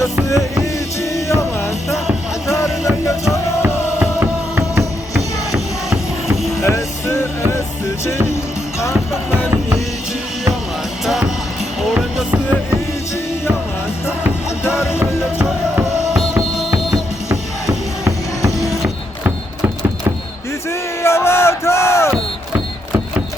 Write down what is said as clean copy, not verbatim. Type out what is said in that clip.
이지영 안타, 안타를 날려줘요. SSG 안방마님 이지영 안타, 오렌저스의 이지영 안타, 안타를 날려줘요. 이지영 안타.